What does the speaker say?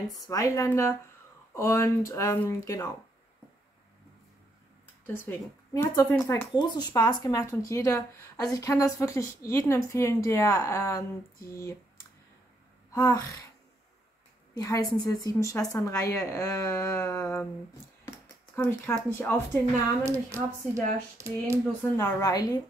Zwei Länder und genau. Deswegen, mir hat es auf jeden Fall großen Spaß gemacht und jeder, also ich kann das wirklich jedem empfehlen, der die, ach, wie heißen sie, Sieben Schwestern-Reihe, komme ich gerade nicht auf den Namen, ich habe sie da stehen, Lucinda Riley.